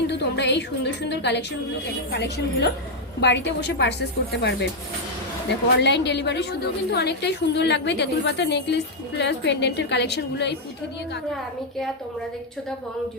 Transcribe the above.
কিন্তু তোমরা এই সুন্দর সুন্দর কালেকশনগুলো বাড়িতে বসে পারচেস করতে পারবে। দেখো, অনলাইন ডেলিভারি শুধু কিন্তু অনেকটাই সুন্দর লাগবে। তেঁতুল পাতা নেকলেস প্লাস পেন্ডেন্টের কালেকশনগুলো এই পুঁথি দিয়ে। আমি কেয়া, তোমরা দেখছো দা বং।